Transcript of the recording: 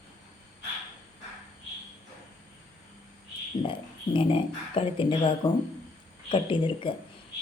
ഇങ്ങനെ കഴുത്തിന്റെ ഭാഗവും കട്ട് ചെയ്തെടുക്കുക.